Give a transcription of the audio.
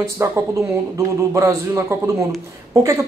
Antes da Copa do Mundo, do Brasil na Copa do Mundo. Por que que eu